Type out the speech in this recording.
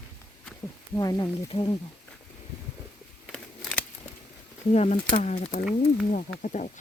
หน่วยหนึ่งอยู่เทิงค่ะ เครือมันตายแล้วปะลุง หัวเขาก็จะเอา